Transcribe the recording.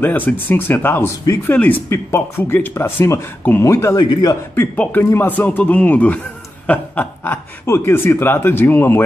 Dessa de 5 centavos, fique feliz, pipoca foguete pra cima, com muita alegria, pipoca animação todo mundo. Porque se trata de uma moeda.